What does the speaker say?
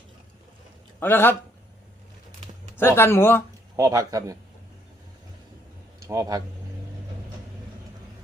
เอาละครับ ใส่ตันหมู ห่อผักครับเนี่ย ห่อผัก